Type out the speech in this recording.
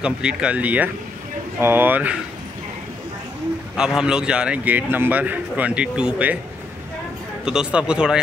Complete कर ली है और अब हम लोग जा रहे हैं गेट नंबर 22 पे। तो दोस्तों आपको थोड़ा।